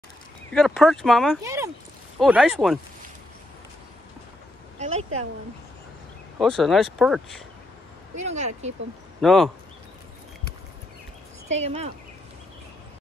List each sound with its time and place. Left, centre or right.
0.5 s speech: centre
4.7 s a sound: right
6.4 s speech: centre
8.2 s speech: right
9.2 s speech: centre
11.6 s speech: right